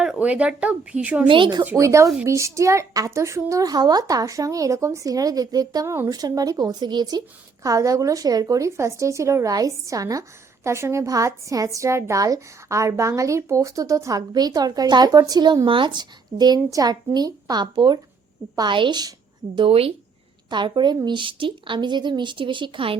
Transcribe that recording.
ওয়েদারটাও ভীষণ মেঘ উইদাউট বৃষ্টি আর এত সুন্দর হাওয়া, তার সঙ্গে এরকম সিনারি দেখতে দেখতে আমরা অনুষ্ঠান বাড়ি পৌঁছে গিয়েছি। খাওয়া দাওয়াগুলো শেয়ার করি। ফার্স্টেই ছিল রাইস, চানা, তার সঙ্গে ভাত, ছ্যাঁচড়া, ডাল, আর বাঙালির পোস্ত তো থাকবেই তরকারি। তারপর ছিল মাছ, দেন চাটনি, পাঁপড়, পায়েস, দই, তারপরে মিষ্টি। আমি যেহেতু মিষ্টি বেশি খাই।